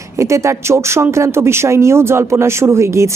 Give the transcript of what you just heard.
এতে তার চোট সংক্রান্ত বিষয় নিয়েও জল্পনা শুরু হয়ে গিয়েছে।